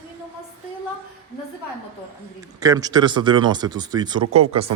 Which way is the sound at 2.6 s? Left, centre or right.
Centre.